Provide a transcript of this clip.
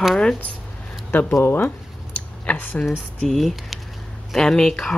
Cards, the BoA, SNSD, the MA.